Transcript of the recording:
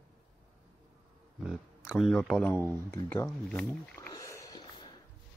Mais quand il va parler en bulgare, évidemment.